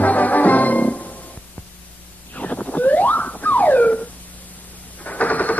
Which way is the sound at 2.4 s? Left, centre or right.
Left.